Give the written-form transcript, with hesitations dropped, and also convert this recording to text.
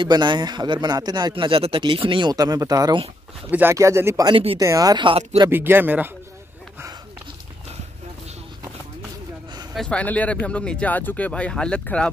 बनाए हैं, अगर बनाते ना इतना ज़्यादा तकलीफ नहीं होता, मैं बता रहा हूँ। अभी जाके यार जल्दी पानी पीते हैं यार, हाथ पूरा भीग गया है मेरा। फाइनल यार अभी हम लोग नीचे आ चुके हैं भाई, हालत ख़राब।